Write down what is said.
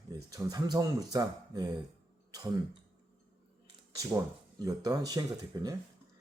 전 삼성물산 전 직원이었던 시행사 대표님.